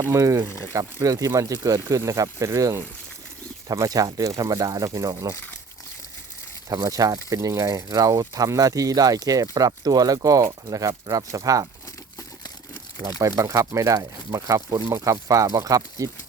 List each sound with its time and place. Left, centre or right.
0.0 s speech: right
0.4 s speech: left
1.0 s speech: right
6.7 s speech: right
13.1 s speech: right